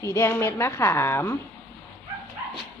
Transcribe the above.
สีแดงเม็ดมะขาม